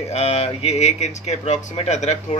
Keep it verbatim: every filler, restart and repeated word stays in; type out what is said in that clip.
आ, ये एक इंच के अप्रॉक्सीमेट अदरक थोड़ा।